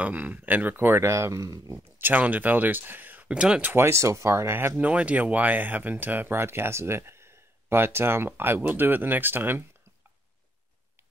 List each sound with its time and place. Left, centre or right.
0.0 s speech: centre
1.1 s speech: right
2.0 s speech: right
3.6 s speech: right
4.7 s speech: centre